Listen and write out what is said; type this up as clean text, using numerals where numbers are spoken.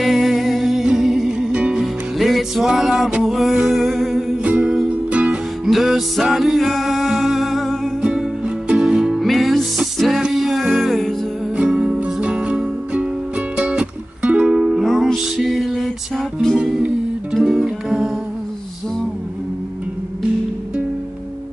L'étoile amoureuse de sa lueur mystérieuse blanchit les tapis de gazon.